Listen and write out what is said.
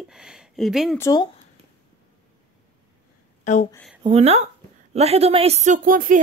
البنت، أو هنا لاحظوا معي السكون في.